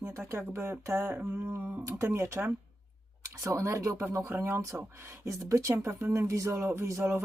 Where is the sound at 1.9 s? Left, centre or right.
Right.